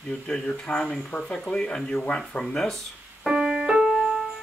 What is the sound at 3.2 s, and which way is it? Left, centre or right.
Keyboard, centre.